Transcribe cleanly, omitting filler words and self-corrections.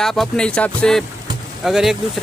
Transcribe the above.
आप अपने हिसाब से अगर एक दूसरे।